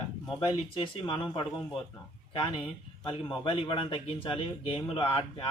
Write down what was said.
Mobile ఇచ్చేసి మనం పడుకొని పోతున్నాం. కానీ వాళ్ళకి మొబైల్ ఇవ్వడం తగ్గించాలి, గేములు.